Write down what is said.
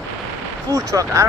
Food truck. I